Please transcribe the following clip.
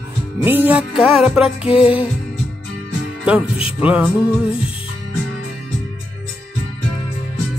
Minha cara, pra quê tantos planos?